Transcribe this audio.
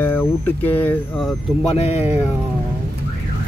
ಊಟಕ್ಕೆ ತುಂಬಾ.